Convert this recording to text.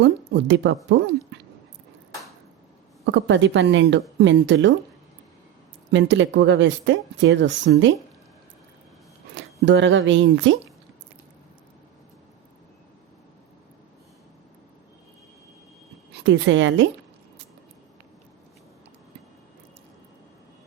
ఉద్దిపప్పు, ఒక 10-12 మెంతులు. మెంతులు ఎక్కువగా వేస్తే చేదు వస్తుంది. దూరగా వేయించి తీసేయాలి.